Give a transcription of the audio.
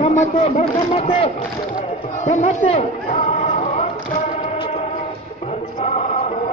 Mate, mate, mate.